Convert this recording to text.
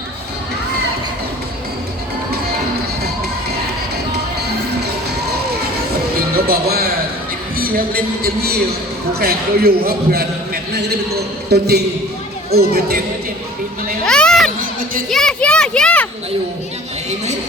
กิ่งก็บอกว่าเต็มที่ครับเล่นเต็มที่คู่แข่งก็อยู่ครับเผื่อแมตช์หน้าจะได้เป็นตัวจริง โอ้เบอร์7 เบอร์7บินมาแล้ว เบอร์7 เคลียร์เคลียร์เคลียร์ ได้อยู่ไปเองไหม